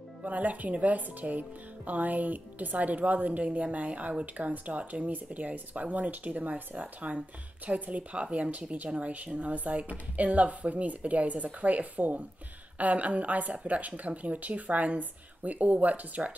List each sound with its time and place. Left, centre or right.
0.2 s speech: right
8.8 s speech: right
9.1 s speech: right